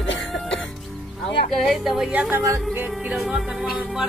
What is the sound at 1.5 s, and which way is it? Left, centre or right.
Speech, centre.